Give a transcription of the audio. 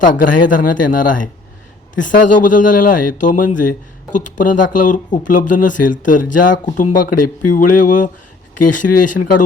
ग्राह्य धरण्यात येणार आहे. तिसरा जो बदल झालेला आहे तो म्हणजे उत्पन्न दाखला उपलब्ध नसेल तर ज्या कुटुंबाकडे पिवळे व केशरी रेशन कार्ड.